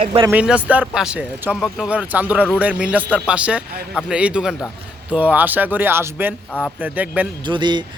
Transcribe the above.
একবার মেইন রাস্তার পাশে, চম্পকনগর চান্দুরা রোডের মেইন রাস্তার পাশে আপনার এই দোকানটা। তো আশা করি আসবেন, আপনি দেখবেন যদি।